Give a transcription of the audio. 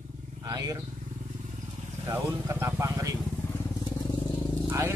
Air daun ketapang kering. Air.